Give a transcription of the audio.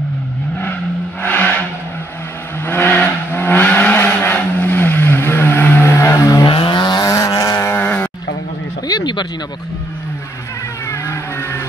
Jemni bardziej na bok.